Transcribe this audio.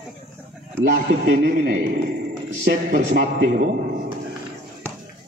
Last 3 minute set ପରିସମାପ୍ତି ହେବ।